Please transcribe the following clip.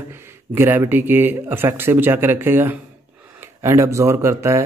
Gravity के effect से बचा के रखेगा एंड अब्जॉर्ब करता है।